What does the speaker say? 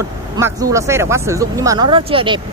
Mặc dù là xe đã qua sử dụng nhưng mà nó rất là đẹp.